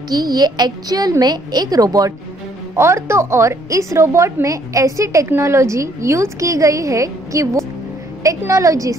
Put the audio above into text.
कि ये एक्चुअल में एक रोबोट। और तो और इस रोबोट में ऐसी टेक्नोलॉजी यूज की गई है कि वो टेक्नोलॉजी।